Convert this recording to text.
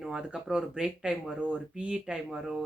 அதுக்கப்புறம் ஒரு break time வரும், ஒரு பிஇ டைம் வரும்.